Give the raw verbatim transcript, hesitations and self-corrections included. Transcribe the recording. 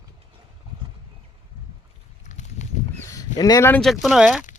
ఎన్నేళ్ళ నుంచి ఎక్కుతున్నావే?